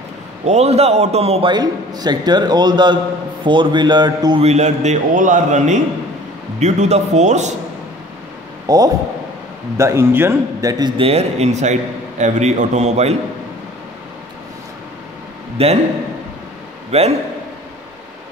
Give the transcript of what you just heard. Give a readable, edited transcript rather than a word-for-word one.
All the automobile sector, all the four-wheeler, two-wheeler, they all are running due to the force of the engine that is there inside every automobile. Then when